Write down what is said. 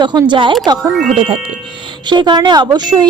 যখন যায় তখন ঘটে থাকে। সেই কারণে অবশ্যই।